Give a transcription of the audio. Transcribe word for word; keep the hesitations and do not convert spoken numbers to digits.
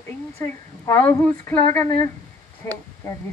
Ingenting. Rådhusklokkerne. Tænk, at vi.